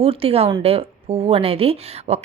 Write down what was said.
పూర్తిగా ఉండే పువ్వు అనేది.